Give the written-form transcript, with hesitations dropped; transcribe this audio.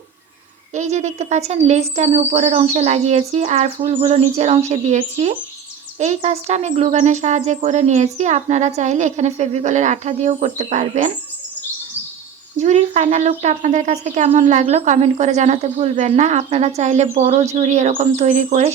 এই যে দেখতে পাচ্ছেন, লেসটা আমি উপরের অংশে লাগিয়েছি আর ফুলগুলো নিচের অংশে দিয়েছি। এই কাজটা আমি গ্লুগানের সাহায্যে করে নিয়েছি। আপনারা চাইলে এখানে ফেভিকলের আঠা দিয়েও করতে পারবেন। ঝুড়ির ফাইনাল লুকটা আপনাদের কাছে কেমন লাগলো কমেন্ট করে জানাতে ভুলবেন না। আপনারা চাইলে বড় ঝুড়ি এরকম তৈরি করে